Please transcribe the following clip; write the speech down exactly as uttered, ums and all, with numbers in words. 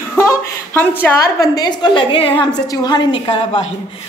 हम चार बंदे इसको लगे हैं, हमसे चूहा नहीं निकला बाहर।